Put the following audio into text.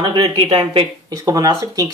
के लिए T time पे इसको बना सकती हैं।